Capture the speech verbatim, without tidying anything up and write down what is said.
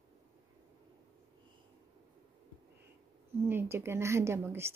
Hindi ganahan diya mag.